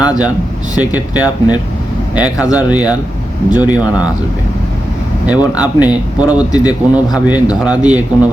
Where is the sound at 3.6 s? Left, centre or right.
Centre.